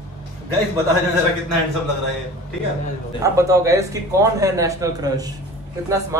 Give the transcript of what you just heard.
Guys बता देना जरा कितना हैंडसम लग रहा है, ठीक है? आप बताओ गाइस कि कौन है नेशनल क्रश, इतना स्मार्ट।